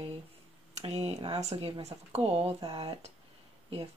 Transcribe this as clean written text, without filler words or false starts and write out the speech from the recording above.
And I also gave myself a goal that if